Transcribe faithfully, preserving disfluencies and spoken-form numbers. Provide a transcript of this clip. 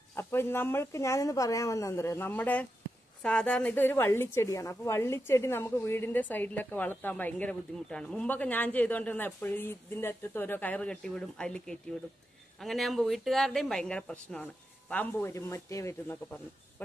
അപ്പോൾ നമ്മൾക്ക് ഞാനിന്ന് പറയാൻ വന്നതെന്ന് നമ്മുടെ സാധാരണ ഇതൊരു വള്ളിച്ചെടിയാണ്. അപ്പോൾ വള്ളിച്ചെടി നമുക്ക് വീടിന്റെ സൈഡിലൊക്കെ വളർത്താൻ ഭയങ്കര ബുദ്ധിമുട്ടാണ്. മുമ്പൊക്കെ ഞാൻ ചെയ്തുകൊണ്ടിരുന്ന എപ്പോഴും ഈ ഇതിന്റെ അറ്റത്ത് ഓരോ കയറ് കെട്ടി വിടും, അതിൽ കയറ്റി വിടും. അങ്ങനെ ആകുമ്പോൾ വീട്ടുകാരുടെയും ഭയങ്കര പ്രശ്നമാണ്, പാമ്പ് വരും മറ്റേ വരും എന്നൊക്കെ പറഞ്ഞു.